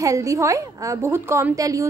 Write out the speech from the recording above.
Healthy হয়, বহুত কম তেল ইউজ।